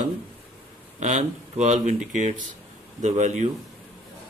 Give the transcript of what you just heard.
and 12 indicates the value.